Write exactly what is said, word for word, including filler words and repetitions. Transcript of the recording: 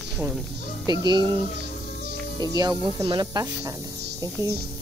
Fundo. Peguei, peguei alguma semana passada. Tem que